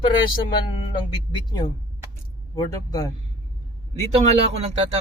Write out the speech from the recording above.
Parehas naman ang bitbit nyo. Word of God. Dito nga lang ako nagtataka.